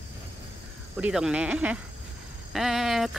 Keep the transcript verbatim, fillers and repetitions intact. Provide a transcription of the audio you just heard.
우리 동네. 에,